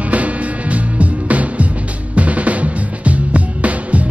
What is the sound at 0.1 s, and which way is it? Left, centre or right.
Music, right.